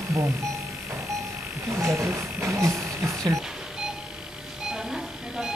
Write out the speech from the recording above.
Bone. Okay, that is ischial.